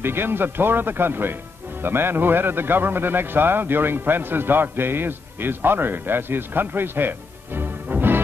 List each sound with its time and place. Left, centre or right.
0.0 s a man's voice: right